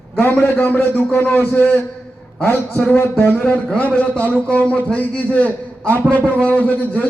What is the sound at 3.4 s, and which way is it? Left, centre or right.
A man's voice, left.